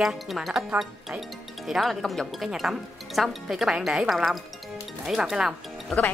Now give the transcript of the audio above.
Ra nhưng mà nó ít thôi. Đấy, thì đó là cái công dụng của cái nhà tắm. Xong thì các bạn để vào lồng, để vào cái lồng rồi các bạn.